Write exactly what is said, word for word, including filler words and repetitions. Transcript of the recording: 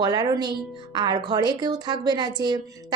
বলারও নেই, আর ঘরে কেউ থাকবে না যে।